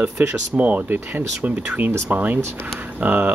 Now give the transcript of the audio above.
Fish are small, they tend to swim between the spines.